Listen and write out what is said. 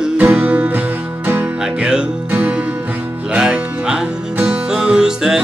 I go like my first.